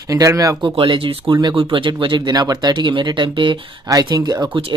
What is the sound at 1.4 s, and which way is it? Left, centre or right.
Speech, right.